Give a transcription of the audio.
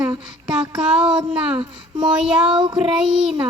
Така одна, моя Україна.